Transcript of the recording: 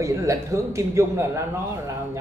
Vì nó lệch hướng kim dung là nó là.